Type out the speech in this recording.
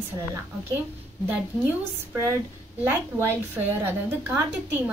சொல்லலாம். Okay, that news spread like wildfire, அதாவது காட்டுத்தீ.